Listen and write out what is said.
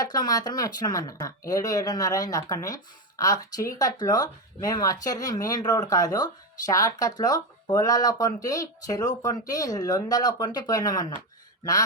చీకట్లో మాత్రమే వచ్చినామన్న. 7, 7:30 అయింది అక్కడనే. ఆ చీకట్లో మేము వచ్చేది మెయిన్ రోడ్ కాదు, షార్ట్ కట్లో పొలాల పొంటి, చెరువు పొంటి, లొందల పొంటి పోయినామన్న. నా.